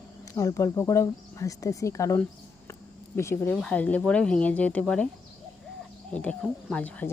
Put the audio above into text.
অল্প অল্প করে ভাজতেছি, কারণ বেশি করে ভাজলে পরে ভেঙে যেতে পারে। এই দেখো মাছ ভাজা।